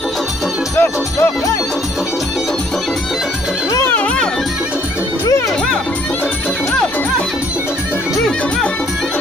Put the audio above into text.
Go, go.